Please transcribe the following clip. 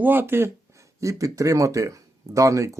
І підтримати даний.